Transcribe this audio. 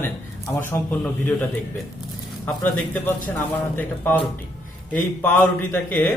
আমার সম্পূর্ণ ভিডিওটা দেখবেন। আপনারা দেখতে পাচ্ছেন আমার হাতে একটা পাউরুটি। এই পাউরুটিটাকে